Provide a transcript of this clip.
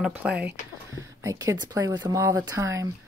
To play. My kids play with them all the time.